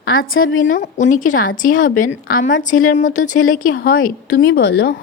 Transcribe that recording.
আচ্ছা বিনু, উনি কি রাজি হবেন? আমার ছেলের মতো ছেলে কি হয়? তুমি বলো।